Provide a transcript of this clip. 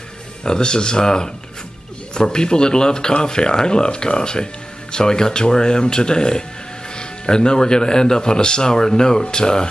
Now this is for people that love coffee. I love coffee. So I got to where I am today. And now we're going to end up on a sour note.